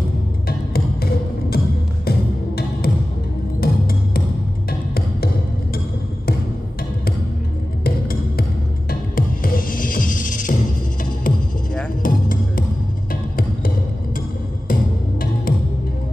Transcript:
Yeah?